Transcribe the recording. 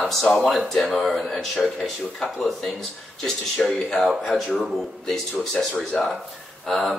So I want to demo and showcase you a couple of things just to show you how durable these two accessories are.